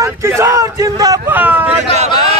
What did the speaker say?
किशोर जिंदाबाद।